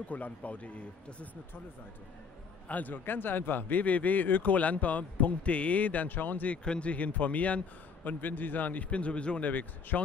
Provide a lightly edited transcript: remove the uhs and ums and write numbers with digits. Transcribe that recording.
Ökolandbau.de, das ist eine tolle Seite. Also ganz einfach, www.ökolandbau.de, dann schauen Sie, können sich informieren und wenn Sie sagen, ich bin sowieso unterwegs, schauen